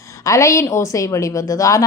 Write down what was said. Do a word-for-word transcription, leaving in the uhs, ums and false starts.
அலையின் ஓசை வெளிவந்தது. ஆனால்.